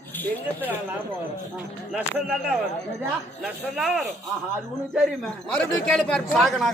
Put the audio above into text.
எங்க லாபம் வரும்? நஷ்டம் தான்டா வரும். நஷ்டம் தான் வரும். ஆஹா, அது ஒண்ணு தெரியுமே. மறுபடியும் கேளு பாரு. சாகனா.